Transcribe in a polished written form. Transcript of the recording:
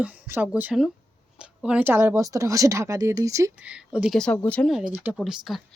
সব গোছানো, ওখানে চালের বস্তাটা বসে ঢাকা দিয়ে দিয়েছি, ওদিকে সব গোছানো আর এদিকটা পরিষ্কার।